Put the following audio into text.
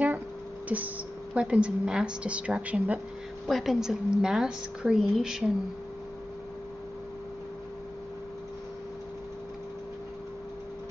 Aren't just weapons of mass destruction, but weapons of mass creation.